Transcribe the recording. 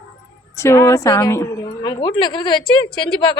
So சாமி. நம்ம வீட்டில் இருக்கிறத வச்சு செஞ்சு பார்க்கலாம்.